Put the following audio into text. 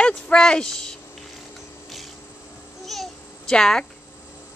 It's fresh. Jack.